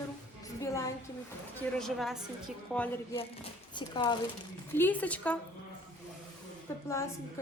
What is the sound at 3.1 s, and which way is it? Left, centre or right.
A woman's voice, centre.